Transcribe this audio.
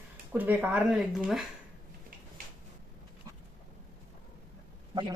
कुछ बेकार नहीं लिख दूं मैं।